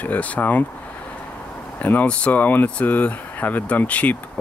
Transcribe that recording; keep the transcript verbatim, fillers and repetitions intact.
uh, sound. And also I wanted to have it done cheap.